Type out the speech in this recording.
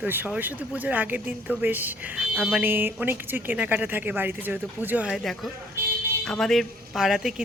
তো সরস্বতী পুজোর আগের দিন তো বেশ মানে অনেক কিছুই কেনাকাটা থাকে বাড়িতে, যেহেতু পুজো হয়। দেখো আমাদের পাড়াতে।